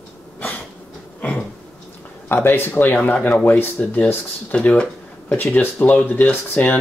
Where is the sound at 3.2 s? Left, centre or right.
Centre.